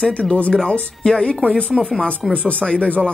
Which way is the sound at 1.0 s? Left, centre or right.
Left.